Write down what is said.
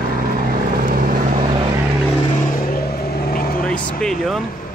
A pintura espelhando.